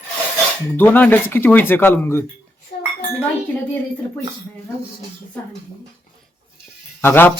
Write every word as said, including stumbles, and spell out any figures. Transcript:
दोन अंड्याचं किती व्हायचं काल मग? बांकीला दिले तर पैसे बाहेर राहू दे, सहा. अगं.